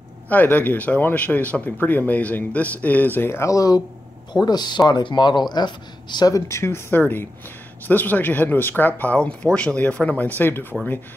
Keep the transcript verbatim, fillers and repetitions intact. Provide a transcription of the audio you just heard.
Hi, Doug here. So I want to show you something pretty amazing. This is a Allo Portasonic model F seven two thirty. So this was actually heading to a scrap pile. Unfortunately, a friend of mine saved it for me.